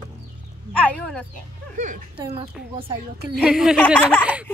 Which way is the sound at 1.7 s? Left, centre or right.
Right.